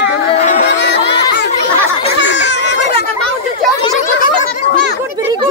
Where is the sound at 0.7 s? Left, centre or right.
Left.